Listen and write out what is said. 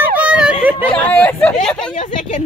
Es que yo sé que